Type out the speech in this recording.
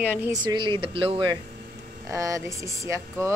He's really the blower. This is Yako.